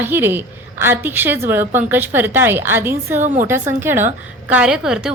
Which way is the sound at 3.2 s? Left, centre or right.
Right.